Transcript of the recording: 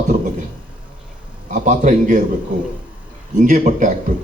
ಪಾತ್ರದ ಬಗ್ಗೆ, ಆ ಪಾತ್ರ ಹಿಂಗೆ ಇರಬೇಕು, ಹಿಂಗೆ ಬಟ್ಟೆ ಹಾಕಬೇಕು.